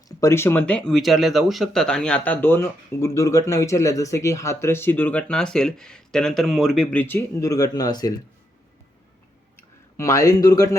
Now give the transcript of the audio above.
परीक्षेमध्ये विचारल्या जाऊ शकतात. आणि आता दोन दुर्घटना विचारल्या, जसं की हाथरसची दुर्घटना असेल, त्यानंतर मोरबी ब्रिजची दुर्घटना असेल. माळीण दुर्घटना.